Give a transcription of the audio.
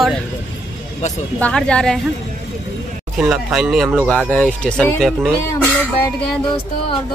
और बाहर जा रहे हैं। फाइनली हम लोग आ गए स्टेशन पे अपने। हम लोग बैठ गए हैं दोस्तों। और।